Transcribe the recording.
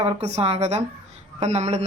എല്ലാവർക്കും സ്വാഗതം. അപ്പം നമ്മൾ